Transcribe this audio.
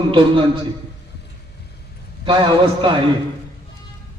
तरुणांची काय अवस्था आहे.